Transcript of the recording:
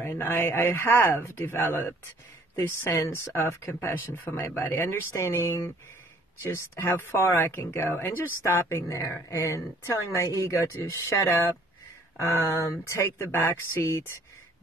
And I have developed this sense of compassion for my body, understanding just how far I can go and just stopping there and telling my ego to shut up, take the back seat,